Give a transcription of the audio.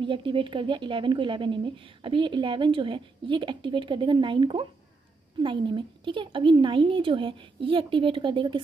ये एक्टिवेट कर दिया 11 को 11A में। अभी ये 11 जो है ये एक्टिवेट कर देगा 9 को 9A में, ठीक है। अब ये 9A जो है ये एक्टिवेट कर देगा।